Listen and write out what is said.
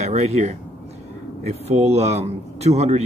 Right here, a full 200